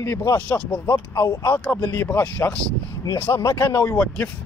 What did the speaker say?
اللي يبغاه الشخص بالضبط أو أقرب للي يبغاه الشخص، لأن الحصان ما كان ناوي يوقف.